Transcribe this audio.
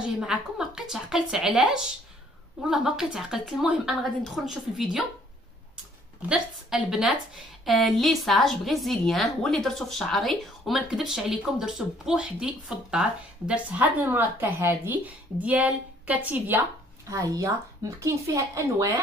معكم ما بقيتش عقلت علاش، والله ما بقيت عقلت. المهم أنا غادي ندخل نشوف الفيديو. درت البنات lissage brésilien هو اللي درته في شعري، وما نكذبش عليكم درته بوحدي في الدار. درت هاد الماركة هادي ديال كاتيفيا، ها هي كاين فيها أنواع.